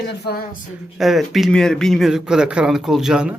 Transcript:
Falan alsaydık. Evet, bilmiyorduk bu kadar karanlık olacağını.